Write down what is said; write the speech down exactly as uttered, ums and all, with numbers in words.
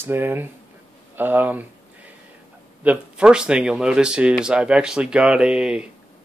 Then, um, the first thing you'll notice is I've actually got a